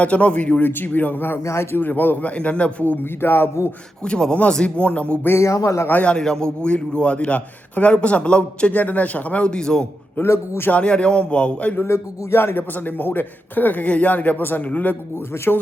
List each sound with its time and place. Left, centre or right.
0.0 s a man's voice: left
0.6 s a man's voice: left
2.3 s a man's voice: left
4.0 s speech: centre
5.4 s speech: left
5.9 s a man's voice: left
6.1 s a man's voice: centre
8.7 s a man's voice: left; by 9.8 s centre
10.2 s a man's voice: left
10.7 s a man's voice: centre
11.7 s a man's voice: left
12.7 s a man's voice: left